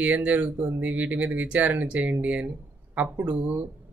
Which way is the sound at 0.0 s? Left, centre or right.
Right.